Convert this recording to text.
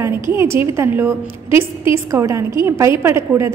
జీవితంలో రిస్క్ తీసుకోవడానికి భయపడకూడదు.